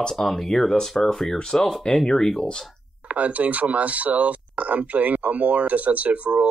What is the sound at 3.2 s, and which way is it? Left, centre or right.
Speech, right.